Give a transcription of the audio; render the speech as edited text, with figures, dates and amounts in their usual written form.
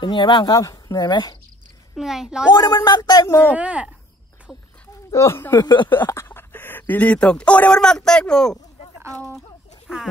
เป็นไงบ้างครับ เหนื่อยไหม เหนื่อยร้อน โอ้นี่มันมักแตงโม เออ โอ้พี่ลีตกโอ้นี่มันมักแตงโม เอา